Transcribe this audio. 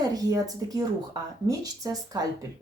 Енергія — це такий рух, а меч — це скальпель.